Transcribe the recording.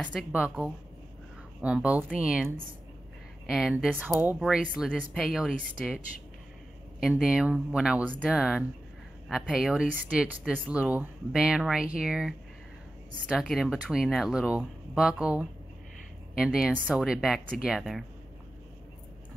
Plastic buckle on both ends, and this whole bracelet is peyote stitch. And then when I was done, I peyote stitched this little band right here, stuck it in between that little buckle, and then sewed it back together.